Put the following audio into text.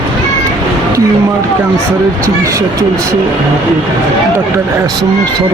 Tumour ক্যান্সারের চিকিৎসা চলছে। Doctor SM.